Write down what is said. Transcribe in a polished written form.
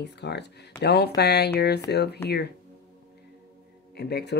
These cards. Don't find yourself here. And back to the